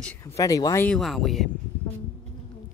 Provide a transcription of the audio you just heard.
Freddie, why are you out with him?